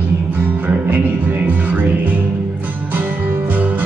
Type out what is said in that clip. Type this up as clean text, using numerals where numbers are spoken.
For anything free.